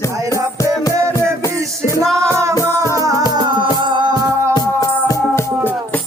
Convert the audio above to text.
সাইরা প্রেমের বিষনামা।